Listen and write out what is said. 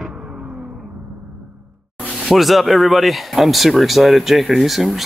What is up, everybody? I'm super excited. Jake, are you super